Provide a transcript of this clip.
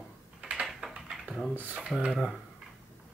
Transfer.